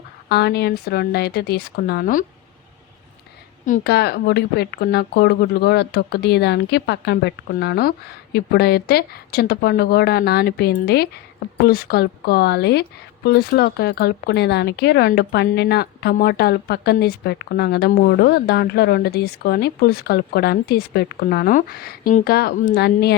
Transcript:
Onions 2 అయితే తీసుకున్నాను. ఇంకా ఉడికి పెట్టుకున్న కోడిగుడ్లు కూడా తొక్కు తీయడానికి పక్కన పెట్టుకున్నాను. ఇప్పుడైతే చింతపండు కూడా నానిపోయింది. పులుసు కలుపుకోవాలి. పులుసులో కలుపుకునేదానికి 2 పండిన టమోటాలు పక్కన తీసి పెట్టుకున్నాం కదా, 3, దాంట్లో 2 తీసుకొని పులుసు కలుపుకోవడానికి తీసి పెట్టుకున్నాను. ఇంకా అన్నీ.